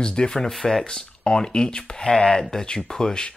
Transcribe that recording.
Use different effects on each pad that you push.